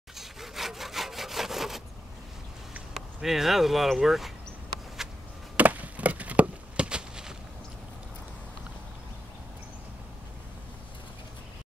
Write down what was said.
Man, that was a lot of work.